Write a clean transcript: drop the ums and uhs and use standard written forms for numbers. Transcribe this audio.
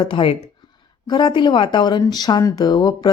आहेत. घरातील वातावरण शांत व.